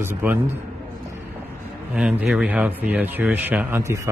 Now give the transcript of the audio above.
Bund. And here we have the Jewish Antifa.